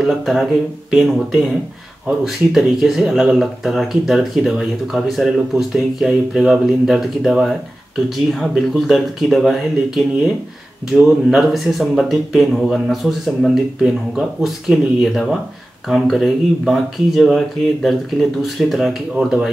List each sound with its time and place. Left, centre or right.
0.0 s speech: centre